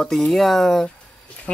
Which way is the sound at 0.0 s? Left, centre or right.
Centre.